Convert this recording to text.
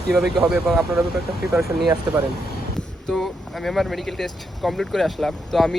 কীভাবে কী হবে এবং আপনারা একটা প্রিপারেশন নিয়ে আসতে পারেন। তো আমি আমার medical test complete করে আসলাম। তো আমি